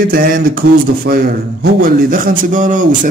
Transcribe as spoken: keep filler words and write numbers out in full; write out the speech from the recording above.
And caused the fire. هو اللي دخن سيجارة وسبب.